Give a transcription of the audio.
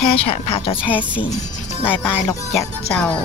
車場泊咗車先，禮拜六日就。